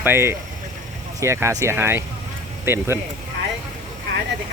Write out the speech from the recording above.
ไป เคลียร์ค่าเสียหาย เต็นท์เพิ่น ขายได้แต่